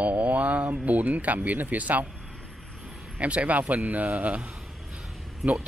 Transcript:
Có 4 cảm biến ở phía sau. Em sẽ vào phần nội.